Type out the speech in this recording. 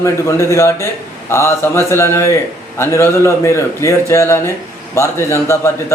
గవర్నమెంట్కి ఉండేది కాబట్టి ఆ సమస్యలు అనేవి అన్ని రోజుల్లో మీరు క్లియర్ చేయాలని భారతీయ జనతా పార్టీ.